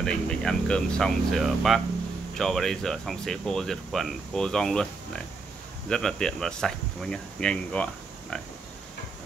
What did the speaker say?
Đình mình ăn cơm xong rửa bát, cho vào đây rửa xong sấy khô diệt khuẩn khô rong luôn. Đấy. Rất là tiện và sạch các bác nhé, nhanh gọn. Đấy.